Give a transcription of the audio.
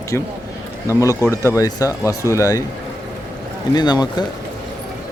നമ്മൾ കൊടുത്ത പൈസ വസൂലായി. ഇനി നമുക്ക്.